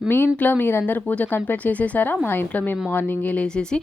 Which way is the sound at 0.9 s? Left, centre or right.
Left.